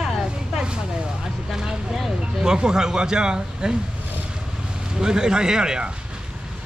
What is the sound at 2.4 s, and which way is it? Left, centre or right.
Speech, centre.